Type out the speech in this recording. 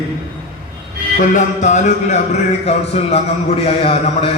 കൊല്ലം taluk library council അംഗം കൂടിയായ നമ്മുടെ